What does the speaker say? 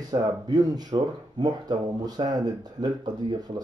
حساب بينشر محتوى مساند للقضية الفلسطينية.